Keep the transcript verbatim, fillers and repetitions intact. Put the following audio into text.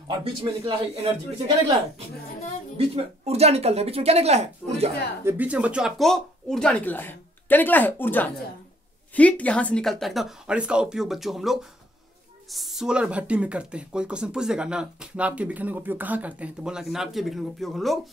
और बीच में निकला है एनर्जी। बीच में क्या निकला है? बीच में ऊर्जा निकल रहा है। बीच में क्या निकला है? ऊर्जा। ये बीच में बच्चों आपको ऊर्जा निकला है। क्या निकला है? ऊर्जा। हीट यहां से निकलता है एकदम। और इसका उपयोग बच्चों हम लोग सोलर भट्टी में करते हैं। कोई क्वेश्चन पूछ देगा ना, नाभिकीय विखंडन का उपयोग कहाँ करते हैं, तो बोलना कि नाभिकीय विखंडन का उपयोग हम लोग।